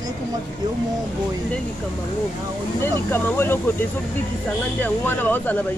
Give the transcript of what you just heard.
Mwa video moko boye. Nde likambo yango, eloko ezobikisa nga nde yango wana baozala na.